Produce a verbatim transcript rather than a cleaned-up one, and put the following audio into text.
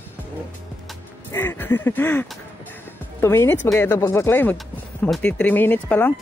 two minutes pag ito pagbaklay, mag magti three minutes pa lang.